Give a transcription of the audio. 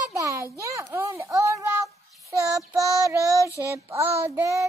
Dagi un o'roq supurishib oldi.